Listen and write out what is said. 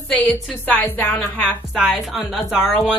Say it two size down, a half size on the Zara one.